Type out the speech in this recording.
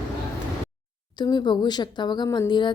तुम्ही बघू शकता बघा मंदिरात.